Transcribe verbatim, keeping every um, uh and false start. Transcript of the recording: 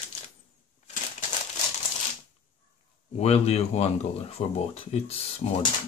Value one dollar for both. It's more.